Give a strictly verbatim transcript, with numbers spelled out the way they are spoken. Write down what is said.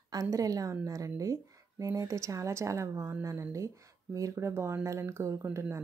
అందరూ ఎలా ఉన్నారండి? నేనైతే చాలా చాలా బాగున్నానండి. మీరు కూడా బాగుండాలని కోరుకుంటున్నాను.